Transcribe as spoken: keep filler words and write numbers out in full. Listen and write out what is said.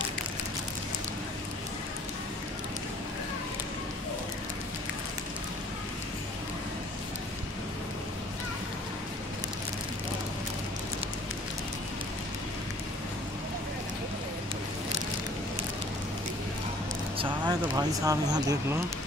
चाय तो भाई साहब यहाँ देख लो।